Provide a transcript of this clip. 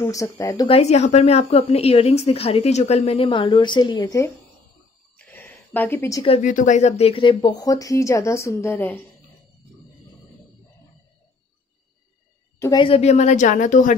टूट सकता है। तो गाइज यहाँ पर मैं आपको अपने इयररिंग्स दिखा रही थी जो कल मैंने माल रोड से लिए थे। बाकी पीछे का व्यू तो गाइज आप देख रहे हैं बहुत ही ज़्यादा सुंदर है। तो गाइज अभी हमारा जाना तो हर